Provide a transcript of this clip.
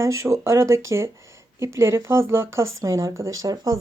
Şu aradaki ipleri fazla kasmayın arkadaşlar. Fazla.